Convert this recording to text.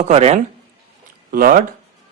করেন লর্ড।